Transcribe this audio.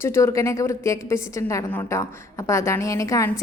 ചുറ്റൂർക്കനെയൊക്കെ വൃത്തിയാക്കി വെച്ചിട്ടുണ്ടായിരുന്നു കേട്ടോ. അപ്പോൾ അതാണ് ഞാൻ കാണിച്ചു.